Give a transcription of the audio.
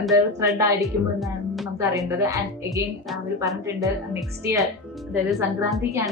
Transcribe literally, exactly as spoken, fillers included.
Thread ആയിരിക്കും എന്നാണ് നമുക്ക് അറിയേണ്ടത്. ആൻഡ് അഗെയിൻ അവർ പറഞ്ഞിട്ടുണ്ട്, നെക്സ്റ്റ് ഇയർ, അതായത് സംക്രാന്തിക്കാണ്.